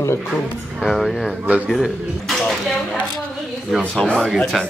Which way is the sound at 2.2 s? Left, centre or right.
Centre.